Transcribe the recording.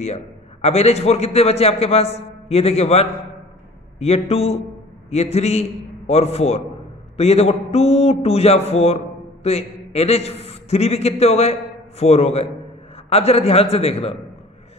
दिया। अब NH4 कितने बचे आपके पास? ये देखिए 1, ये 2, ये 3 और 4। तो ये देखो 2 2 जा 4, तो NH3 भी कितने हो गए? 4 हो गए। अब जरा ध्यान से देखना।